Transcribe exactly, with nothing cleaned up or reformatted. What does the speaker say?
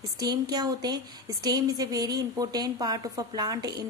Stem क्या होते हैं? Stem is a very important part of a plant in।